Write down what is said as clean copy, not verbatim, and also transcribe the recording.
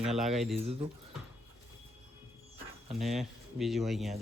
અહીંયા લગાવી દીધું હતું અને બીજું અહીંયા.